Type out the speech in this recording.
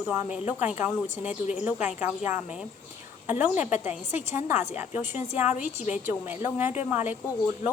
သွားမယ်။အလုပ်အကိုင်ကောင်းလိုချင်တဲ့သူတွေအလုပ်အကိုင်ကောင်းရမယ်။အလုပ်နဲ့ပတ်သက်ရင်စိတ်ချမ်းသာစရာပျော်ရွှင်စရာတွေချည်းပဲကြုံမယ်။လုပ်ငန်းတွေမှာလည်းကိုယ့်ကိုလုံး